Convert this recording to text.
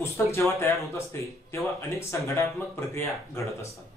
पुस्तक जेव्हा तयार होत असते तेव्हा अनेक संघटनात्मक प्रक्रिया घडत असतात.